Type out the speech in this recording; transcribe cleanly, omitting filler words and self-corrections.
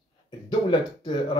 الدولة.